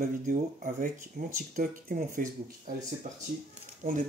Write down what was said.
La vidéo avec mon TikTok et mon Facebook. Allez, c'est parti, on débarque.